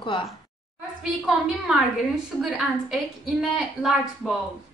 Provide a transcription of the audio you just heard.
Cocoa. First we combine margarine, sugar and egg in a large bowl.